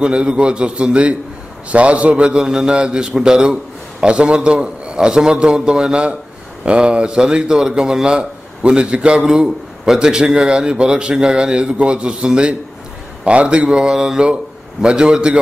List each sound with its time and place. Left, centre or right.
0.0 s a man's voice: centre
13.7 s a man's voice: centre